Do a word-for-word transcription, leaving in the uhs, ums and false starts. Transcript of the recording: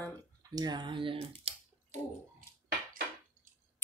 Yeah, yeah. Oh.